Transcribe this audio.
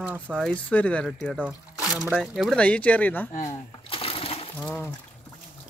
Size ഒരു കരട്ടി കേട്ടോ. നമ്മുടെ എവിടുന്നാ ഈ ചേറിന്നാ? ആ.